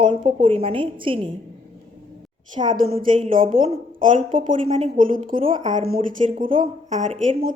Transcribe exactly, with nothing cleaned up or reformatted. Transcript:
অল্প পরিমাণে চিনি, স্বাদ অনুযায়ী লবণ, অল্প পরিমাণে হলুদ গুঁড়ো আর মরিচের গুঁড়ো, আর এর মধ্যে।